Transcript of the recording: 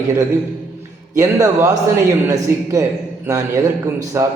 எந்த வாசனையும் நசிக்க நான் எதற்கும்.